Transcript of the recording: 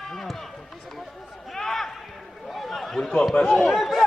Гулько перший.